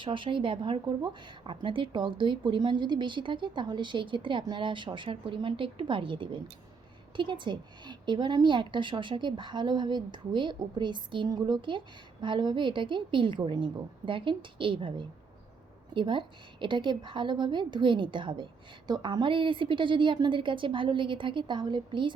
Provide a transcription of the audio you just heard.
শশাই ব্যবহার করব। আপনাদের টক দই পরিমাণ যদি বেশি থাকে তাহলে সেই ক্ষেত্রে আপনারা শশার পরিমাণটা একটু বাড়িয়ে দেবেন, ঠিক আছে? এবার আমি একটা শশাকে ভালোভাবে ধুয়ে উপরে স্কিনগুলোকে ভালোভাবে এটাকে পিল করে নিব। দেখেন ঠিক এইভাবে। এবার এটাকে ভালোভাবে ধুয়ে নিতে হবে। তো আমার এই রেসিপিটা যদি আপনাদের কাছে ভালো লেগে থাকে তাহলে প্লিজ।